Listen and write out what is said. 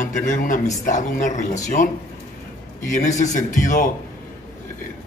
Mantener una amistad, una relación, y en ese sentido.